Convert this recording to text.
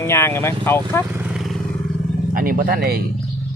ย่างกันไหมเขาคัก อันนี้บ่ท่านได้